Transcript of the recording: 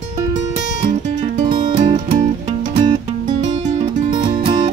(no speech)